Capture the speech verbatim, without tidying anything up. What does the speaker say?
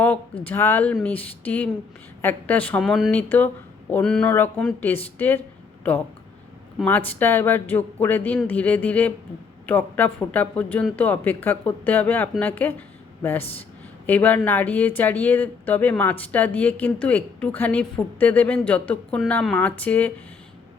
টক ঝাল মিষ্টি একটা সমন্বিত অন্য রকম টেস্টের টক। মাছটা এবার যোগ করে দিন। ধীরে ধীরে টকটা ফোটা পর্যন্ত অপেক্ষা করতে হবে আপনাকে। ব্যাস, এবার নাড়িয়ে চাড়িয়ে, তবে মাছটা দিয়ে কিন্তু একটুখানি ফুটতে দেবেন যতক্ষণ না মাছে।